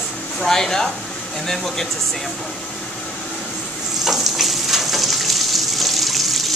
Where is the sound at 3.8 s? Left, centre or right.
Centre.